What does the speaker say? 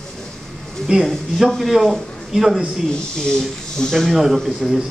Bien, y yo quiero decir que, en términos de lo que se decía,